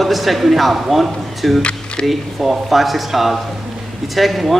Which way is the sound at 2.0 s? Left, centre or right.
Centre.